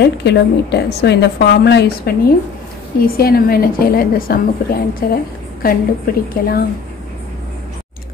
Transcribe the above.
Kilometre. So இந்த formula use பண்ணி ஈஸியாக நம்ம என்ன செய்யலாம், இந்த சம்முக்குரிய ஆன்சரை கண்டுபிடிக்கலாம்.